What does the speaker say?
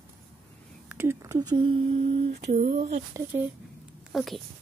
Okay.